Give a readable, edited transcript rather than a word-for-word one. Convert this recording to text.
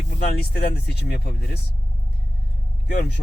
Buradan listeden de seçim yapabiliriz. Görmüş.